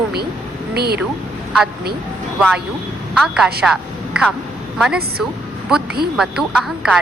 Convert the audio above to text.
ಭೂಮಿ, ನೀರು, ಅಗ್ನಿ, ವಾಯು, ಆಕಾಶ. ಖಂ ಮನಸ್ಸು, ಬುದ್ಧಿ ಮತ್ತು ಅಹಂಕಾರ.